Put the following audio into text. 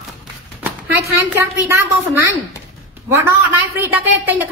ហើយថែមច្រាស់ពីរដើមបងសម្លាញ់វ៉ាដអត់ដែរ free ដឹកទេទិញនៅ។